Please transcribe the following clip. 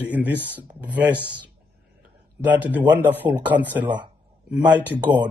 In this verse that the Wonderful Counselor, Mighty God.